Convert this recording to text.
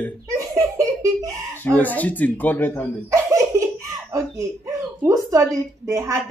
She was cheating, caught red-handed. Okay. Who studied the hardest?